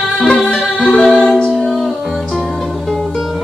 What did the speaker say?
Georgia.